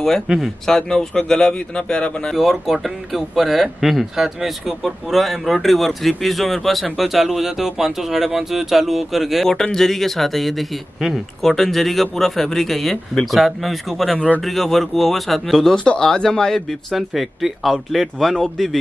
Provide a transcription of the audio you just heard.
हुआ है। साथ में उसका गला भी इतना प्यारा बना है, प्योर कॉटन के ऊपर है। साथ में इसके ऊपर पूरा embroidery work. 3 piece जो मेरे पास सैंपल चालू हो जाते हैं वो 500 550 से चालू होकर के कॉटन जरी के साथ है। ये देखिए कॉटन जरी का पूरा फैब्रिक है ये। साथ में इसके ऊपर एम्ब्रॉयडरी का वर्क हुआ हुआ है साथ में। तो दोस्तों आज हम आए Bipsan factory outlet, one of the